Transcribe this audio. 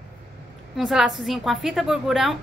Uns laçozinhos com a fita gorgurão.